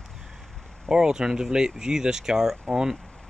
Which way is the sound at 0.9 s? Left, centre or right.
Centre.